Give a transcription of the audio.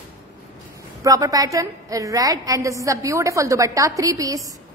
Proper pattern, red, and this is a beautiful dupatta, 3 piece.